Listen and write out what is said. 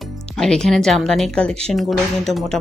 আর এখানে জামদানির কালেকশনগুলো কিন্তু মোটামুটি।